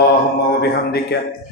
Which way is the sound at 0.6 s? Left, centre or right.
Left.